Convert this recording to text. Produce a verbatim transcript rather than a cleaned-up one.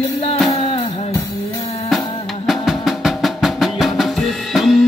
Life, yeah. We are the system.